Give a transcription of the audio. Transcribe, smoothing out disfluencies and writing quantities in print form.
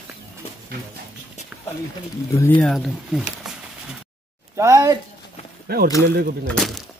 Dunia tu. Original de kopi nalage.